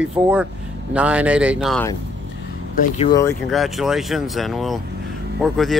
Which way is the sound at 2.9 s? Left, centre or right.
Centre.